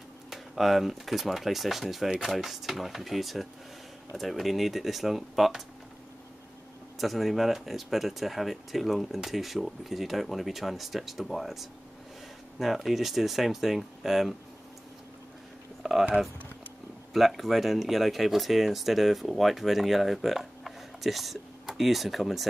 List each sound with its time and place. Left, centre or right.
0.3 s speech: centre
7.0 s speech: centre
15.8 s a sound: centre
17.1 s speech: centre